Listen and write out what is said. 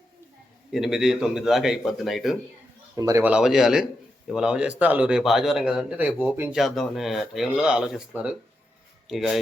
8, 9 దాకా అయిపోద్ది నైట్. మరి ఇవాళ అవ చేయాలి. ఇవాళ అవ చేస్తే వాళ్ళు రేపు ఆదివారం కదంటే రేపు ఓపెన్ చేద్దాం అనే టైంలో ఆలోచిస్తున్నారు. ఇక.